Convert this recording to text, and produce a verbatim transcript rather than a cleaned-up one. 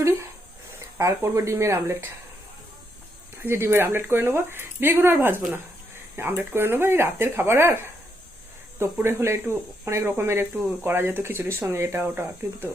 আর করবো ডিমের আমলেট। যে ডিমের আমলেট করে নেবো, বেগুন আর ভাজবো না, আমলেট করে নেবো। এই রাতের খাবার আর দুপুরে হলে একটু অনেক রকমের একটু করা যেত খিচুড়ির সঙ্গে এটা ওটা, কিন্তু।